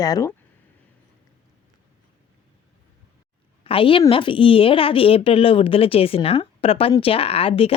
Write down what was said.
IMF ఈ ఏడాది ఏప్రిల్లో విడుదల చేసిన ప్రపంచ ఆర్థిక